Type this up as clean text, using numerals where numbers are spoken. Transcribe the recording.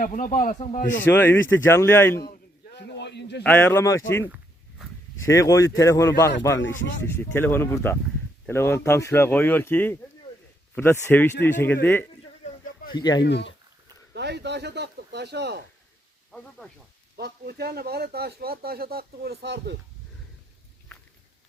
Buna bağlasan daha iyi olur. Şöyle enişte canlı yayın Şimdi o ince şey ayarlamak için şey koydu telefonu, bakın bakın işte telefonu burada. Telefonu tam şuraya koyuyor ki burada sevinçli bir şekilde yayın yapacak. Dayı taşa taktık taşa. Nasıl taşa? Bak öte yana bari taş var, taşa taktık öyle sardık.